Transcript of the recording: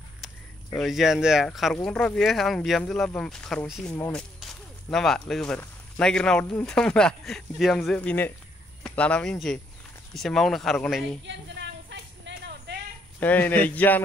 जियानो जाया खारग'गोन र' बियो, आं बिहामजो लाबोबा खारग'सिगोन मावनो नामा लोगोफोर। नायगिरना हरदों नोंथांमोना बिहामजो बेनो लाना फैनोसै एसे मावनो खारग'नायनि। नै गियान।